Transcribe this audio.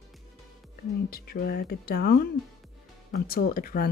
Going to drag it down until it runs.